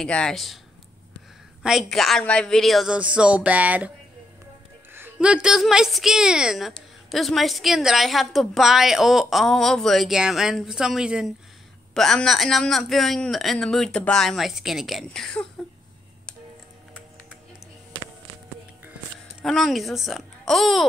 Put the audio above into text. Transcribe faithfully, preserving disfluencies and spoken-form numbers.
Gosh. My god, my videos are so bad. Look, there's my skin. There's my skin that I have to buy all, all over again, and for some reason, but I'm not, and I'm not feeling in the mood to buy my skin again. How long is this one? Oh!